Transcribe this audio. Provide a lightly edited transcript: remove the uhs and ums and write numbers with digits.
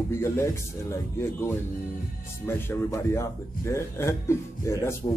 Bigger legs and like, yeah, go and smash everybody up there. Yeah, that's what.